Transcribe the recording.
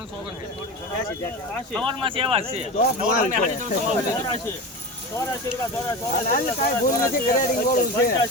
સવારમાં સેવા જ છે. સવારમાં 350. 84 રૂપિયા, 84. કાંઈ ભૂલ નથી, ગ્રેડિંગ વાળું છે.